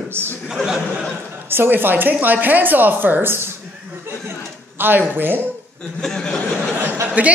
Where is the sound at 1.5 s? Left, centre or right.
Right.